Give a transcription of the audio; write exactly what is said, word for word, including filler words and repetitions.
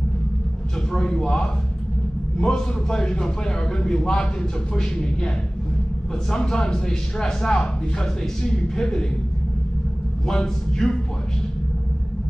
To throw you off. Most of the players you're gonna play are gonna be locked into pushing again. But sometimes they stress out because they see you pivoting once you've pushed.